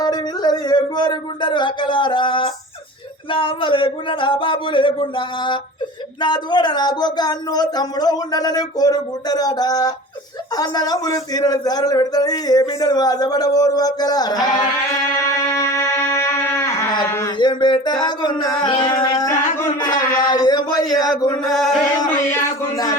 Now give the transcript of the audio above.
పిల్లలు ఏం కోరుకుంటారు అక్కలారా? నా అమ్మ లేకుండా, నా బాబు లేకుండా, నా తోడ నాకు ఒక అన్నో తమ్ముడో ఉండాలని కోరుకుంటారట. అన్నదమ్ములు తీరలు సారలు పెడతారని ఏ బిడ్డలు బాధపడబోరు అక్కలారా. నాకు ఏం పెట్టకున్నా, ఏం పోయాకున్నా.